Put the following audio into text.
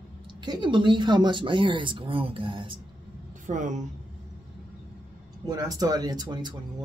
Can you believe how much my hair has grown, guys? From when I started in 2021.